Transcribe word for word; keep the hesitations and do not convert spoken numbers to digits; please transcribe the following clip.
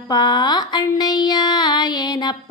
ಅಣ್ಣಯ್ಯ ಏನಪ್ಪ.